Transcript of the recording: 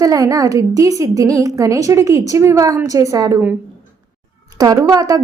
రిద్ధి సిద్ధిని గణేశుడికి ఇచ్చి వివాహం చేశాడు. తరువాత.